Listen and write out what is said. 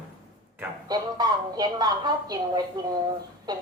ครับ เห็นบ้านเฮากินเลยกินเป็น